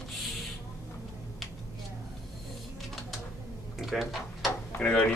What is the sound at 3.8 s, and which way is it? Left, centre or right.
Drawer open or close, centre.